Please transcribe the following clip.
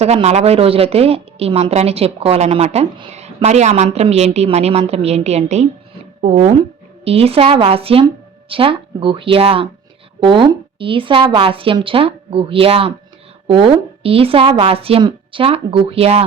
40 రోజులైతే ఈ మంత్రాన్ని చెప్పుకోవాలన్నమాట. మరి ఆ మంత్రం ఏంటి, మణి మంత్రం ఏంటి అంటే ఓం ఈశావాస్యం చ గుహ్య, ఓం ఈశావాస్యం చ గుహ్య, ఓం ఈశావాస్యం చ గుహ్య.